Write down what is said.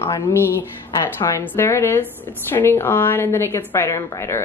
On me at times. There it is, it's turning on, and then it gets brighter and brighter.